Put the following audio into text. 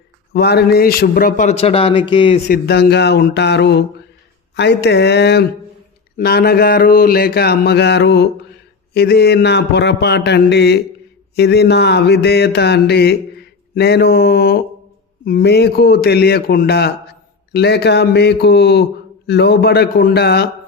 వారిని శుభ్రపరచడానికి సిద్ధంగా ఉంటారు. అయితే నాన్నగారు లేక అమ్మగారు, ఇది నా పొరపాటు అండి, ఇది నా అవిధేయత అండి, నేను మీకు తెలియకుండా లేక మీకు లోబడకుండా.